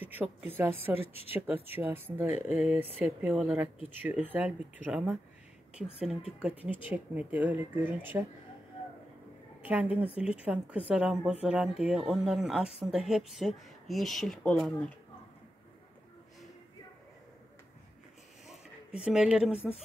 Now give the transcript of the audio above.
Çok güzel sarı çiçek açıyor aslında, SP olarak geçiyor. Özel bir tür ama kimsenin dikkatini çekmedi öyle görünce. Kendinizi lütfen kızaran bozaran diye, onların aslında hepsi yeşil olanlar. Bizim ellerimiz nasıl